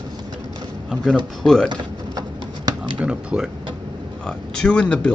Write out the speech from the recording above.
I'm going to put 2 in the